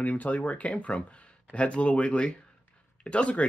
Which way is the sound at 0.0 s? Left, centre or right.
Left.